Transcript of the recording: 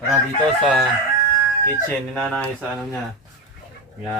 Tara dito sa kitchen ni nanay sa ano niya. Yan.